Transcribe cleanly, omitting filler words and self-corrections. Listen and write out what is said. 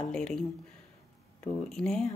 ले रही हूँ। तो इन्हें।